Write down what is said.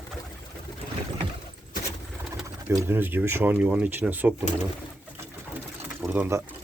Gördüğünüz gibi şu an yuvanın içine soktum bunu. Buradan da.